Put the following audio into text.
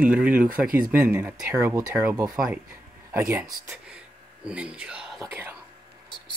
Literally looks like he's been in a terrible, terrible fight against Ninja. Look at him.